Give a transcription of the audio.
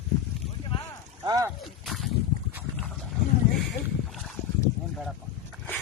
ಹಾ, ಏನ್ ಬೇಡಪ್ಪ.